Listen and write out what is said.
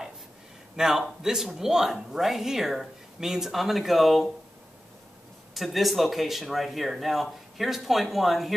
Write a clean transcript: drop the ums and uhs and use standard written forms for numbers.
Now, this 1 right here means I'm going to go to this location right here. Now, here's point 1,